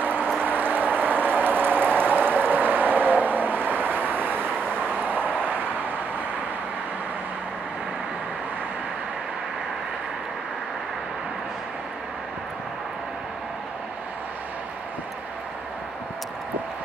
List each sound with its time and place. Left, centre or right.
0.0 s a sound: right
4.6 s vehicle: centre
4.9 s vehicle: right